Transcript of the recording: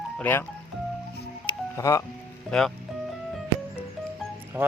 เลี้ยง พ่อเร็ว พ่อ